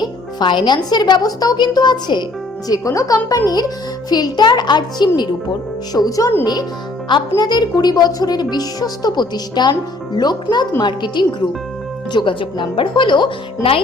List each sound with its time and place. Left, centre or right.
0.0 s a woman's voice: left
2.6 s a woman's voice: left
5.9 s speech: left
6.4 s a woman's voice: left
12.1 s speech: left